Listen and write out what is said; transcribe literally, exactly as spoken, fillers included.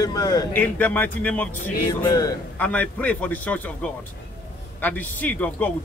Amen. In the mighty name of Jesus. Amen. And I pray for the church of God that the shield of God will